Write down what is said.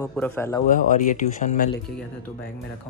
पूरा फैला हुआ है। और ये ट्यूशन में लेके गया था तो बैग में रखा।